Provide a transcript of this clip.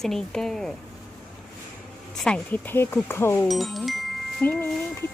Sneaker ใส่เท่ๆ cool ๆไม่มีที่